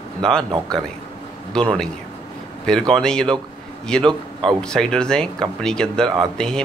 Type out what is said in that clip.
ना नौकर हैं, दोनों नहीं हैं। फिर कौन है ये लोग? ये लोग आउटसाइडर्स हैं, कंपनी के अंदर आते हैं।